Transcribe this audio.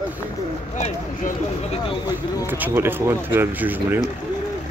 كتشوفوا الاخوان تباع ب2 مليون.